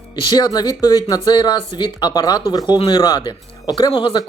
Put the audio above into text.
І ще одна відповідь на цей раз від апарату Верховної Ради. Окремого закону.